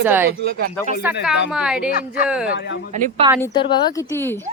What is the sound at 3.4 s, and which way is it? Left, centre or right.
Speech, centre.